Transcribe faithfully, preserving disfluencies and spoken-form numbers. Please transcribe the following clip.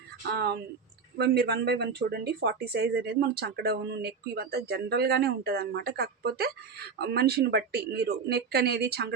మీరు one by one చూడండి. Forty size అనేది మన చంక డౌను, నెక్ ఇవంతా జనరల్గానే ఉంటుంది అనమాట. కాకపోతే మనిషిని బట్టి మీరు నెక్ అనేది చంక.